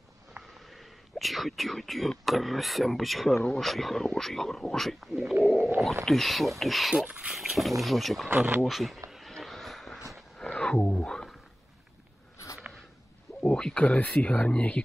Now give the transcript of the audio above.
Тихо, тихо, тихо, карасямбыч хороший, хороший, хороший. Ох ты шо, ты шо. Дружочек хороший. Фух. Ох, і карасі гарні, які.